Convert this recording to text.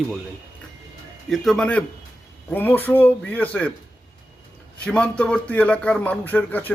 কি বলবেন? এ তো মানে ক্রমশ বিএসএফ সীমান্তবর্তী এলাকার মানুষের কাছে।